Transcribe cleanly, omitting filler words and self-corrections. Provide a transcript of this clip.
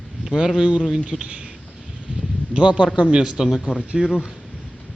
Первый уровень тут. Два паркоместа на квартиру.